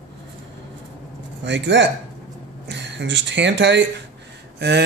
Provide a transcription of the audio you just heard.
Like that. And just hand tight.